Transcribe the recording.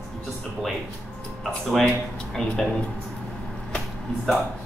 You just ablate the dust away, and then he's done.